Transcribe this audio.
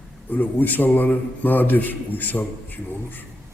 Öyle uysalları nadir uysal cin olur.